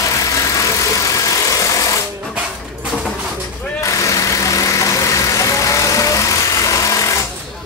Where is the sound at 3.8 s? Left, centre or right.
Left.